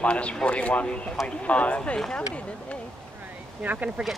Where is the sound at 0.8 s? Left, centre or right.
Centre.